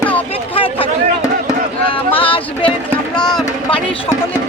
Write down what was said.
অপেক্ষায় থাকি, মা আসবেন, আমরা বাড়ির সকলে।